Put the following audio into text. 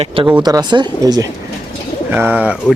একটা কবুতর আছে, এই যে।